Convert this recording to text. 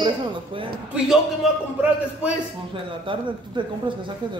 Pues yo qué me voy a comprar después. Pues en la tarde tú te compras casaques de.